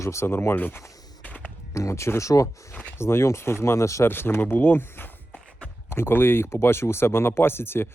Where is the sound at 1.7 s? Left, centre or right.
Left.